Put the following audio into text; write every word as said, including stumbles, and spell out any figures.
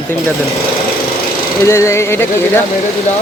তিনটা দেন। এই যে এই যে, এটা কি? এটা এটা দিলাম।